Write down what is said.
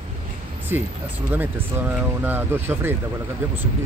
Sì, assolutamente è stata una doccia fredda quella che abbiamo subito.